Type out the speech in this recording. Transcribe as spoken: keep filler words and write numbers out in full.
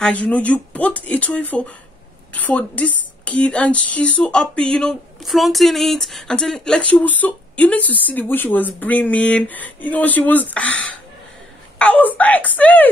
And you know, you bought a toy for for this kid and she's so happy, you know, flaunting it and telling, like, she was so, you need to see the way she was brimming, you know, she was, ah, I was like, see.